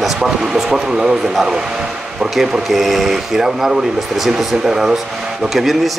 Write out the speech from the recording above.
Los cuatro lados del árbol. ¿Por qué? Porque girar un árbol y los 360 grados, lo que bien dice.